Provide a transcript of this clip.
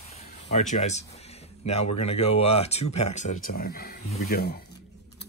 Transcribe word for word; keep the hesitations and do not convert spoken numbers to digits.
All right, you guys. Now we're gonna go uh, two packs at a time. Here we go.